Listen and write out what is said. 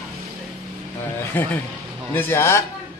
Ini sih ya.